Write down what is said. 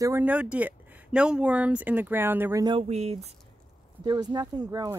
There were no worms in the ground. There were no weeds. There was nothing growing.